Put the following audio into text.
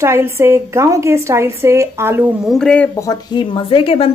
Style से, गांव के स्टाइल से आलू मूंगरे बहुत ही मज़े के बनते।